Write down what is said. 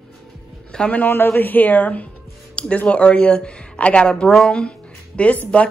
Coming on over here, this little area, I got a broom. This bucket.